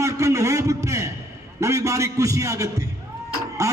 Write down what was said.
ಮಾಡ್ಕೊಂಡು ಹೋಗ್ಬಿಟ್ರೆ ನಮಗೆ ಭಾರಿ ಖುಷಿ ಆಗತ್ತೆ.